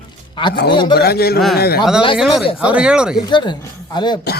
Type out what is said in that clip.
ಅವ್ರು ಬರಂಗೇ ಇಲ್ರಿ ಮನ್ಯಾಗ. ಅದು ಅವ್ರಿಗೆ ಹೇಳೋರಿ, ಅವ್ರಿಗೆ ಹೇಳೋರಿ. ಇಲ್ಲಿ ಕೇಳ್ರಿ ಅಲ್ಲೇ.